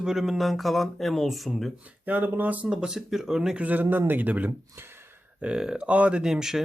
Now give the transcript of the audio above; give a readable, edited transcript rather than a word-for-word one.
Bölümünden kalan m olsun diyor. Yani bunu aslında basit bir örnek üzerinden de gidebilirim. A dediğim şey.